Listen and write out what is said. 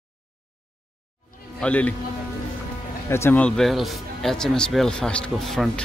अलिअलि HMS बेलफास्टको front.